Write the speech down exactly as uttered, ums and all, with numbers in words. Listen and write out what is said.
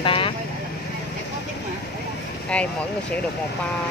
Ta. Đây, mỗi người sẽ được một.